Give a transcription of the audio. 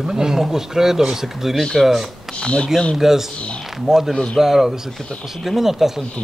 Gamina žmogus, skraido visą kitą dalyką, nagingas, modelius daro, visą kitą. Pasigamino tą sklandytuvą.